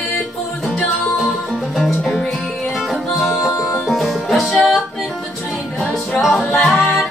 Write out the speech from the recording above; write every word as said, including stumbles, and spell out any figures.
For the dawn to hurry and come on. Rush up in between us, draw the line.